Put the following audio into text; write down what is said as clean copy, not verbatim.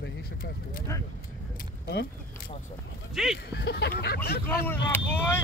Huh? G! Where you going, my boy?